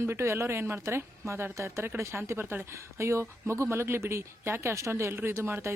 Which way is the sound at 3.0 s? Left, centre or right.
Right.